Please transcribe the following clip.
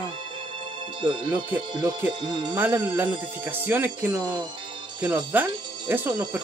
Malas las notificaciones que nos dan, eso nos perjudica.